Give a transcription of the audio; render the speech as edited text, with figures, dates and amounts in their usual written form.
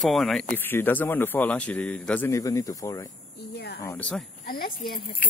Fall, right? If she doesn't want to fall, she doesn't even need to fall, right? Yeah. Oh, that's why. Unless they have to.